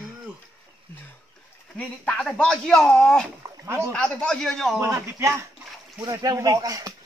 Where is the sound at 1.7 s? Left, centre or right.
Centre.